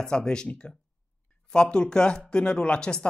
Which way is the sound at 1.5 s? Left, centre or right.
Centre.